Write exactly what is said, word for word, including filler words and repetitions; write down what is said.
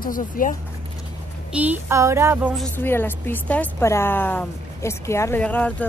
A Sofía. Y ahora vamos a subir a las pistas para esquiar. Lo voy a grabar todo.